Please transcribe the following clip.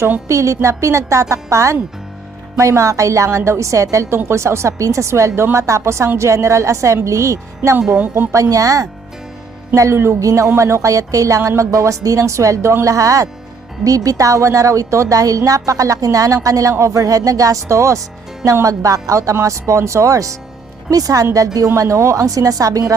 Pilit na pinagtatakpan. May mga kailangan daw isettle tungkol sa usapin sa sweldo matapos ang General Assembly ng buong kumpanya. Nalulugi na umano kaya't kailangan magbawas din ng sweldo ang lahat. Bibitawan na raw ito dahil napakalaki na ng kanilang overhead na gastos nang mag-back out ang mga sponsors. Mishandled di umano ang sinasabing.